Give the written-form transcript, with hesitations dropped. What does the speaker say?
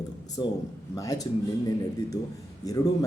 So match ನಿನ್ನೆ ನಡೆದಿತ್ತು. ಎರಡೂ.